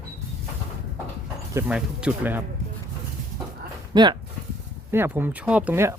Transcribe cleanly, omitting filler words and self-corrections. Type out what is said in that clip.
เก็บใหม่ทุกจุดเลยครับ เนี่ยผมชอบตรงเนี้ย